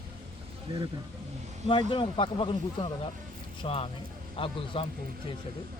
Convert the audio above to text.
మా ఇద్దరం ఒక పక్క పక్కన కూర్చున్నాం కదా, స్వామి ఆ గురుస్వామి పూజ చేశాడు.